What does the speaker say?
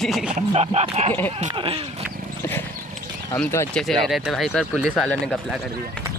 हम तो अच्छे से रह रहे थे भाई, पर पुलिस वालों ने घपला कर दिया।